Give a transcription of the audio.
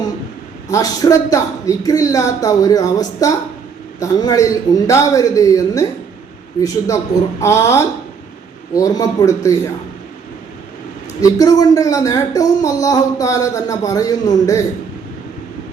അശ്രദ്ധ, ദിക്റില്ലാത്ത ഒരു അവസ്ഥ തങ്ങളിൽ ഉണ്ടാവരുത് എന്ന് വിശുദ്ധ ഖുർആൻ ഓർമ്മപ്പെടുത്തുകയാണ്. ദിക്റ് കൊണ്ടുള്ള നേട്ടവും അല്ലാഹു തആല തന്നെ പറയുന്നുണ്ട്.